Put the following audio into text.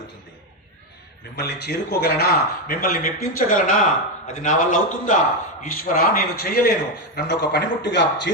మిమ్మల్ని చేరుకోగలనా? మిమ్మల్ని మెప్పించగలనా? అది నా వల్ల అవుతుందా? ఈశ్వరా, నేను చేయలేను, నన్ను ఒక పనిముట్టుగా.